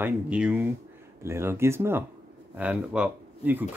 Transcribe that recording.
My new little gizmo. And well, you could